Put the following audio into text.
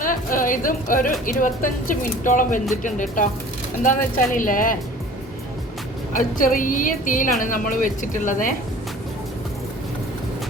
ഇതും ഒരു 25 മിനിറ്റോളം വെന്തിട്ടുണ്ട് കേട്ടോ. എന്താണെന്ന് വെച്ചാലില്ലേ, അത് ചെറിയ തീയിലാണ് നമ്മൾ വെച്ചിട്ടുള്ളത്.